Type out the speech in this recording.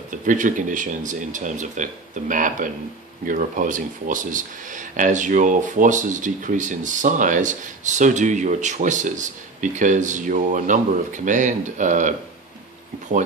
victory conditions in terms of the map and your opposing forces. As your forces decrease in size, so do your choices, because your number of command points.